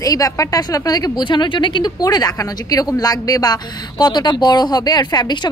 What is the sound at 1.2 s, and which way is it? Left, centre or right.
Speech, left.